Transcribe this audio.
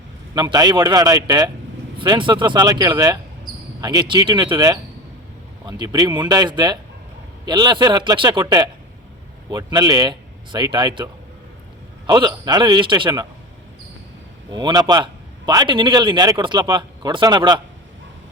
ನಮ್ಮ ತಾಯಿ ಒಡವೆ ಅಡ ಇಟ್ಟೆ, ಫ್ರೆಂಡ್ಸ್ ಹತ್ರ ಸಾಲ ಕೇಳಿದೆ, ಹಾಗೆ ಚೀಟಿನೂ ಎತ್ತದೆ, ಒಂದಿಬ್ರಿಗೆ ಮುಂಡಾಯಿಸ್ದೆ, ಎಲ್ಲ ಸೇರಿ 10 ಲಕ್ಷ ಕೊಟ್ಟೆ. ಒಟ್ಟಿನಲ್ಲಿ ಸೈಟ್ ಆಯಿತು. ಹೌದು, ನಾಳೆ ರಿಜಿಸ್ಟ್ರೇಷನ್ನು. ಹ್ಞೂನಪ್ಪ, ಪಾರ್ಟಿ ನಿನಗಲ್ಲ, ನೀನು ಯಾರಿಗೆ ಕೊಡಿಸ್ಲಪ್ಪ? ಕೊಡ್ಸೋಣ ಬಿಡ.